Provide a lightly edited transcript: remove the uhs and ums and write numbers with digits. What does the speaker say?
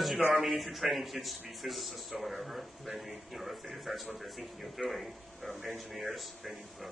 You know, I mean, if you're training kids to be physicists or whatever, then you know, if that's what they're thinking of doing, engineers, then you